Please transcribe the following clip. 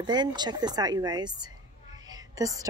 Ribbon. Check this out, you guys. This